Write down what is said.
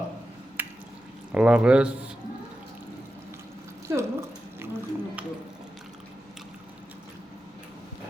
আল্লাহ হাফেজ। চলো।